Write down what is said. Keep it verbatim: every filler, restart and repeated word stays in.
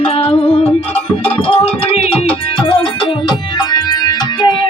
না ওই অমৃত ফল। কে।